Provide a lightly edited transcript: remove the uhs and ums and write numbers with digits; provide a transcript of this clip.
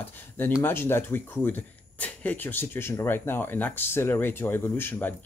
Then imagine that we could take your situation right now and accelerate your evolution by